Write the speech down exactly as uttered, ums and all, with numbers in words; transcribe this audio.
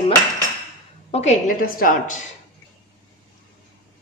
Okay, let us start.